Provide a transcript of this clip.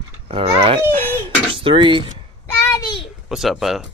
All right. There's three. Daddy. What's up, bud?